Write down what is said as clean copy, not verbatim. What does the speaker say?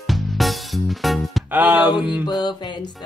You know, he burp and stuff.